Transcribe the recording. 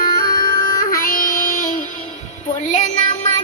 হায়, পড়লে নামাজ।